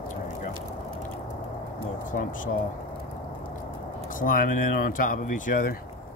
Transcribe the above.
There you go. Little clumps all climbing in on top of each other.